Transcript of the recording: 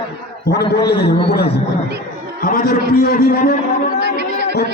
ওখানে বল লেগে যাবে, পড়ে আছে। আমাদের প্রিয় অভিভাবক।